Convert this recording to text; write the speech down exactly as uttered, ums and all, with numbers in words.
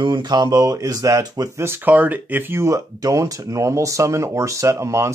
Combo is that with this card, if you don't normal summon or set a monster,